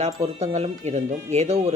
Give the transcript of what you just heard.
பொருத்தங்களும் இருந்தும் ஏதோ ஒரு